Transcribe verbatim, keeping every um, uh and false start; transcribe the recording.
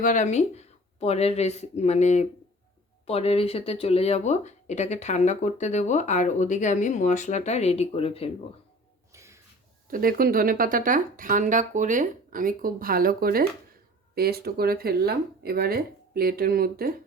এবার আমি পরের রেসি মানে পরের ইসেতে চলে যাব। এটাকে ঠান্ডা করতে দেব, আর ওদিকে আমি মশলাটা রেডি করে ফেলবো। তো দেখুন, ধনে পাতাটা ঠান্ডা করে আমি খুব ভালো করে পেস্ট করে ফেললাম। এবারে প্লেটের মধ্যে।